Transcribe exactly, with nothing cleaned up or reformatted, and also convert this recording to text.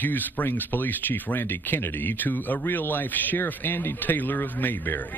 Hughes Springs Police Chief Randy Kennedy to a real-life Sheriff Andy Taylor of Mayberry.